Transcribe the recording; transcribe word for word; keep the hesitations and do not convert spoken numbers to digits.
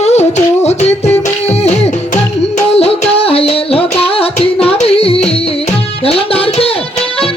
చూచితిమి, కన్నులు కాయలు కాచినవి. ఎల్లండి ఆడితే.